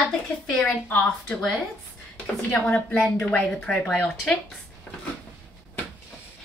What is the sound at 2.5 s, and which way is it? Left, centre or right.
Speech, left.